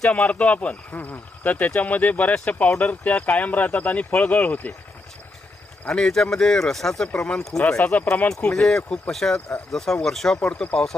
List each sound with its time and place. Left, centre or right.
0.1 s speech: left
5.9 s speech: centre
7.8 s speech: left
8.3 s speech: centre
10.4 s speech: centre